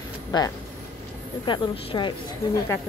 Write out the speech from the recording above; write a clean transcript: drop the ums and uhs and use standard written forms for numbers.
But it's got little stripes. And you've got the